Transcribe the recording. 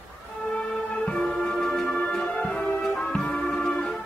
(no speech)